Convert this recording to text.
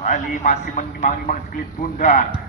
Kali masih menimbang-nimbang sekelit bundar.